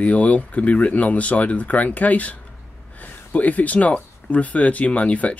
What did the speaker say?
The oil can be written on the side of the crankcase, but if it's not, refer to your manufacturer.